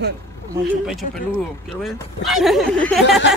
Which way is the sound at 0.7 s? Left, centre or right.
Centre.